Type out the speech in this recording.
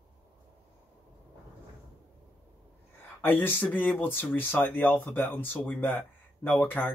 I used to be able to recite the alphabet until we met. Now I can't.